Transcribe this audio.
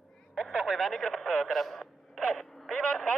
Und noch ein bisschen weniger verzögern. So, Viva.